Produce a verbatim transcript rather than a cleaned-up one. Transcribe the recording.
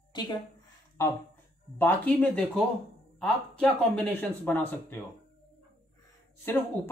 ठीक है। अब बाकी में देखो आप क्या कॉम्बिनेशंस बना सकते हो, सिर्फ ऊपर।